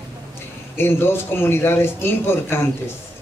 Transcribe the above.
En dos comunidades importantes.